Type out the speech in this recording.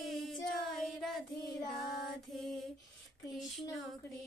Joy Radhe Radhe Krishna.